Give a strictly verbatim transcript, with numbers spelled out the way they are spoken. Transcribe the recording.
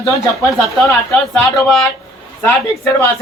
पंचावन्न, छप्पन, सत्तावन्न, अठ्ठावन्न, साठ रुपये, साठ, एकसष्ट, बासष्ट.